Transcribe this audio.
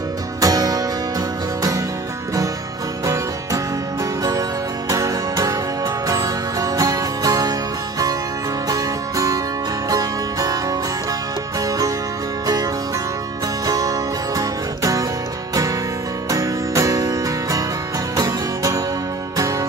(no speech)